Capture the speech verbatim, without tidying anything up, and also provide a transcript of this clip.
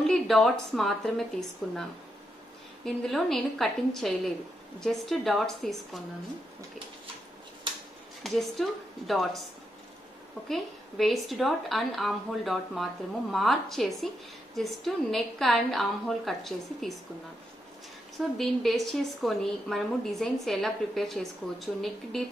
Only dots మాత్రమే తీసుకున్నాను. ఇందులో నేను కటింగ్ చేయలేదు, జస్ట్ డాట్స్ తీసుకున్నాను. Okay, just dots. Okay, waist dot and arm hole dot మాత్రము మార్క్ చేసి just neck and arm hole cut చేసి తీసుకున్నాను. సో దీన్ని బేస్ చేసుకొని మనము డిజైన్స్ ఎలా ప్రిపేర్ చేసుకోవచ్చు, నెక్ డీప్.